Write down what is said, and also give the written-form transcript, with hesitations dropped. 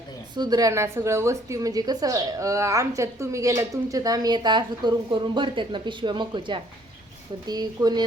सुधराना सगळं वस्ती म्हणजे कसं आमच्यात तुम्ही गेला तुमच्यात आम्ही येता असं करून करून भरतात ना पिशव्या मकोच्या. पण ती कोणी.